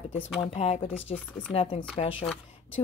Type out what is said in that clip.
This one pack, but it's nothing special.